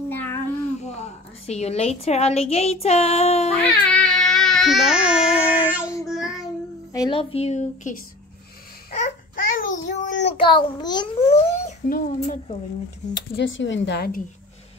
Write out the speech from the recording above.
Number. See you later, alligator. Bye. Bye. Mommy. I love you. Kiss. Mommy, you wanna go with me? No, I'm not going with you. Just you and Daddy.